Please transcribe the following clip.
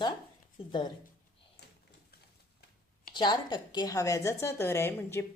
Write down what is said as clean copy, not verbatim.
दर 4% हा व्याजाचा दर आहे, म्हणजे.